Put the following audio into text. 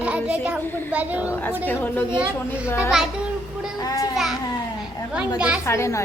আজকে হলো গিয়ে শনিবার। হ্যাঁ, এখন বাজে 9:30।